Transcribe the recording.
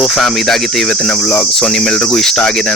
Fam, ಇದಾಗಿತ್ತು ಇವತ್ತಿನ vlog. So ನಿಮ್ಮೆಲ್ರಿಗೂ ಇಷ್ಟ ಆಗಿದೆ.